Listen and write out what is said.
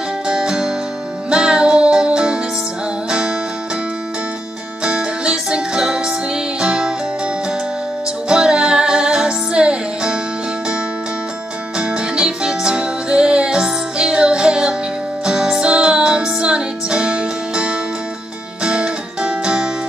My only son, and listen closely to what I say. And if you do this, it'll help you some sunny day. Yeah.